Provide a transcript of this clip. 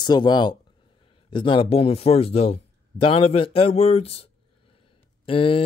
Silver out. It's not a Bowman first, though. Donovan Edwards. And